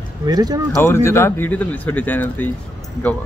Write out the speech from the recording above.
मेरे चैनल? और जनाब, वीडियो तो मेरे छोटे चैनल पे ही।